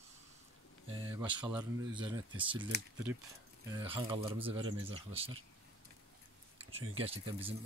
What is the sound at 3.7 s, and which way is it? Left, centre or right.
Speech, centre.